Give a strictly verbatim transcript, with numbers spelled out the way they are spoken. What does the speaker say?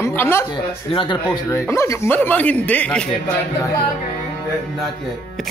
I'm, I'm not. Yeah. You're not gonna post it, right? I'm not. Malamang hindi. Not yet. Not yet. Not yet.